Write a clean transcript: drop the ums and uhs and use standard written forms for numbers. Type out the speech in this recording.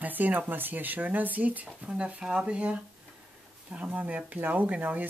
Mal sehen, ob man es hier schöner sieht von der Farbe her. Da haben wir mehr Blau, genau, hier.